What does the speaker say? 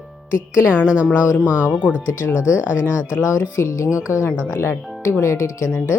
തിക്കിലാണ് നമ്മൾ ആ ഒരു മാവ് കൊടുത്തിട്ടുള്ളത്. അതിനകത്തുള്ള ആ ഒരു ഫില്ലിങ്ങൊക്കെ കണ്ടോ, നല്ല അടിപൊളിയായിട്ട് ഇരിക്കുന്നുണ്ട്.